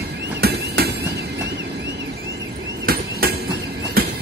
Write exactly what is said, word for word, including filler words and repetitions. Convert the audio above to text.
(no speech)